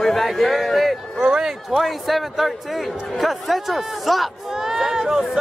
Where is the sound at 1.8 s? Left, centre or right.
Centre.